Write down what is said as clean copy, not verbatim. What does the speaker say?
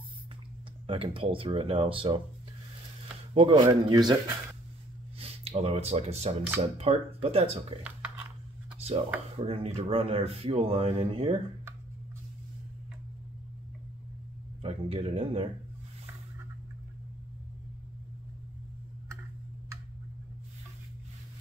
I can pull through it now, so we'll go ahead and use it. Although it's like a 7-cent part, but that's okay. So we're going to need to run our fuel line in here. If I can get it in there.